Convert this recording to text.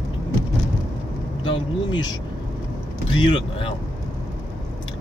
Da odglumiš prirodno, jel?